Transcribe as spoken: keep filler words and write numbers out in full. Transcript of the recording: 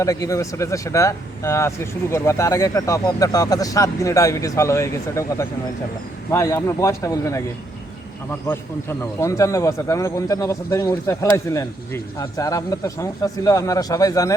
কিভাবে ছুটেছে সেটা আহ, আজকে শুরু করবো। তার আগে একটা top of the টক আছে, সাত দিনে ডায়াবেটিস ভালো হয়ে গেছে, ওটাও কথা শোনবো ইনশাল্লাহ। ভাই, আপনার বয়সটা বলবেন আগে। আমার বয়স পঞ্চান্ন বছর। পঞ্চান্ন বছর, তার মানে পঞ্চান্ন বছর ধরে মরিচা ফেলাইছিলেন। জি। আচ্ছা, আর আপনার তো সমস্যা ছিল, আপনারা সবাই জানেন।